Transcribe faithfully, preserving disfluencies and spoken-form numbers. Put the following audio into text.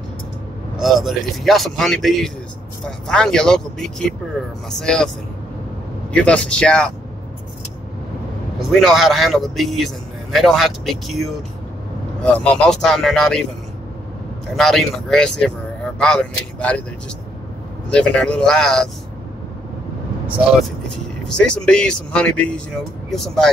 Uh, but if you got some honeybees, just find your local beekeeper or myself and give us a shout, 'cause we know how to handle the bees, and, and they don't have to be killed. Uh, most of the time they're not even they're not even aggressive or, or bothering anybody. They're just living their little lives. So if, if you if you see some bees, some honeybees, you know, give somebody.